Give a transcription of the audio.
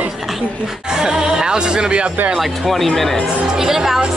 Alex is going to be up there in like 20 minutes. Even if Alex